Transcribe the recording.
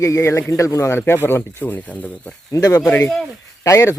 ஐயா எல்லாம் கிண்டல் பண்ணுவாங்க. அந்த பேப்பர்லாம் பிச்சு ஒன்று. அந்த பேப்பர், இந்த பேப்பர் அடி டயர்.